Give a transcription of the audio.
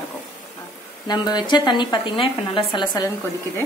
நம்ம வச்ச தண்ணி பார்த்தீங்கன்னா இப்போ நல்லா சலசலன்னு கொதிக்குது.